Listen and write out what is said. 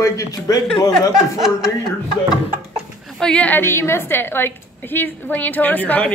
Might get your bed blown up before New Year's Day. Oh yeah, Eddie, you missed it. Like, when you told us about the